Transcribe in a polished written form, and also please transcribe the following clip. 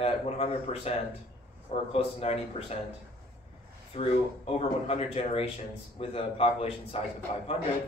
At 100% or close to 90% through over 100 generations with a population size of 500.